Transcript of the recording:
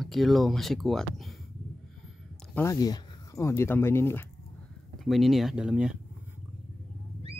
Kilo masih kuat. Apalagi ya? Oh, ditambahin inilah. Tambahin ini ya dalamnya.